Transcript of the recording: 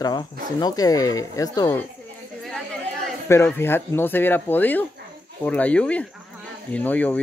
Trabajo, sino que esto, pero fíjate, no se hubiera podido por la lluvia y no llovió.